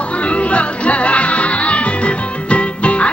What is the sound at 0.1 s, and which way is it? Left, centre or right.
Music, left.